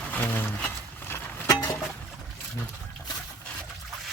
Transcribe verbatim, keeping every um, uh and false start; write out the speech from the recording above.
เออ